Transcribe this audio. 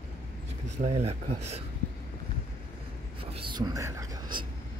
Și că la ele acasă. De fapt, sunt la ele acasă.